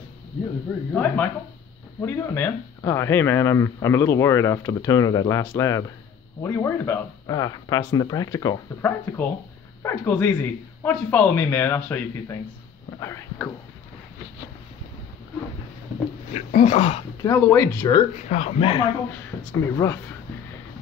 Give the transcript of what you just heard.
Yeah, they're very good. Hi, Michael. What are you doing, man? Hey, man, I'm a little worried after the tone of that last lab. What are you worried about? Passing the practical. The practical? Practical's easy. Why don't you follow me, man? I'll show you a few things. All right, cool. Oh, get out of the way, jerk. Oh, man. Come on, Michael. It's gonna be rough.